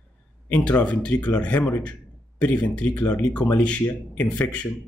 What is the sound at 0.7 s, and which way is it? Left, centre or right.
Speech, centre.